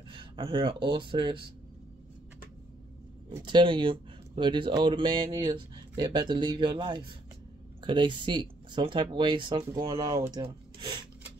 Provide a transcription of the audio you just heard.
I'm hearing ulcers. I'm telling you, where this older man is, they're about to leave your life. Because they sick. Some type of way, something going on with them.